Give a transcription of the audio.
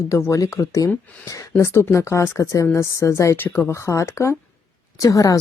Доволі крутим. Наступна казка — це в нас "Зайчикова хатка". Цього разу.